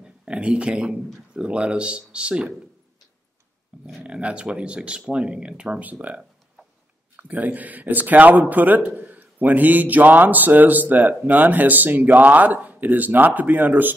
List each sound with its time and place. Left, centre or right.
0.0 s speech: centre
4.0 s a man's voice: centre